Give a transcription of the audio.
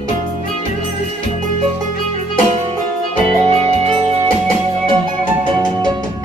(no speech)